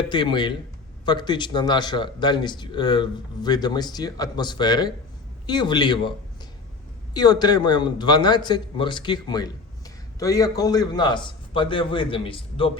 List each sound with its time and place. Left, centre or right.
0.1 s speech: centre